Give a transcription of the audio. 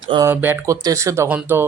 Bat করতে এসে তখন তো।